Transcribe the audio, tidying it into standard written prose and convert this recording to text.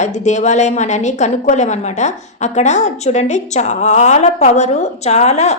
ఇది దేవాలయం అని కనుక్కోలేమన్నమాట. అక్కడ చూడండి చాలా పవరు, చాలా.